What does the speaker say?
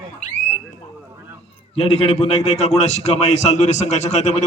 या ठिकाणी पुन्हा एकदा एका गुणाची कमाई सालदुरे संघाच्या खात्यामध्ये.